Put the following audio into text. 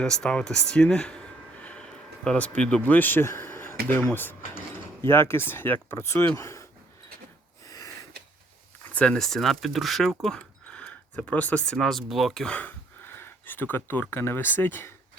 Ставити стіни. Зараз піду ближче, дивимось якість, як працюємо. Це не стіна під рушивку, це просто стіна з блоків. Штукатурка не висить.